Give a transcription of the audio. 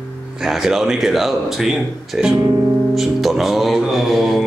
Ha quedado niquelado. Sí. Sí, es un tono. Sonido.